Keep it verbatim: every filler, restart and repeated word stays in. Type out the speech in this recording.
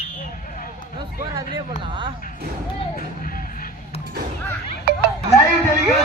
Score அதுலயே போடலாம். Live.